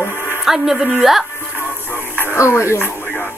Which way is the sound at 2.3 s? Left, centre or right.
Left.